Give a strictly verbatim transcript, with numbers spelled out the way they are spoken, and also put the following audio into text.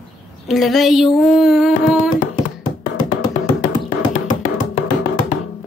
Le doy un.